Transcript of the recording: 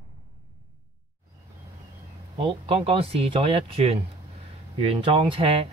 好，剛剛試咗一轉原裝車。